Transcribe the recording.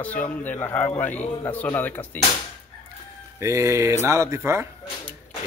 De las aguas y la zona de Castillo. Nada, Tifá.